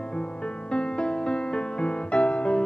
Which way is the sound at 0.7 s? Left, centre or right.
Left.